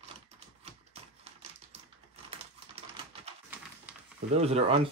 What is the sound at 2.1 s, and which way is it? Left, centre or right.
Typewriter, centre.